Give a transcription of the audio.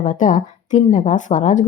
తర్వాత తిన్నగా స్వరాజ్.